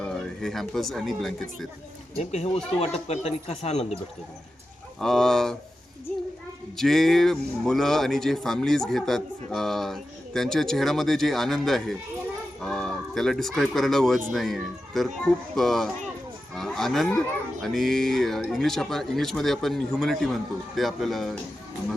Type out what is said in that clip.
हे हॅम्पर्स आणि ब्लँकेट्स देतो. नेमकं हे वस्तू वाटप करताना कसा आनंद भेटतो तुम्हाला? जे मुलं आणि जे फॅमिलीज घेतात, त्यांच्या चेहऱ्यामध्ये जे आनंद आहे, त्याला डिस्क्राईब करायला वर्ड्स नाही आहे. तर खूप आनंद आणि इंग्लिशमध्ये आपण ह्युमिलिटी म्हणतो, ते आपल्याला.